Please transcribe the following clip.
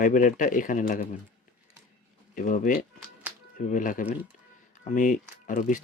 ভাইব্রেটরটা এখানে লাগাবেন, এভাবে এভাবে লাগাবেন। আমি আরও।